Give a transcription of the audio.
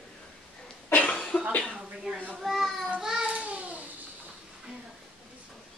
I'll come over here and open it.